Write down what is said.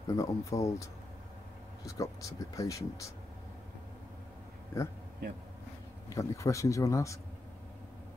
Going to unfold. Just got to be patient. Yeah? Yep. You got any questions you want to ask?